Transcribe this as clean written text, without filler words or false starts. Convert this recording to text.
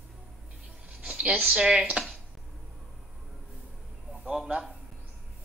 Yes, sir. Dungog na?